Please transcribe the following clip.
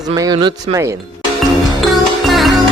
Yazmayı unutmayın.